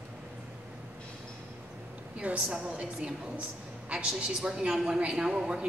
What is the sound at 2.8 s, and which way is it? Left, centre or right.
A woman's voice, centre.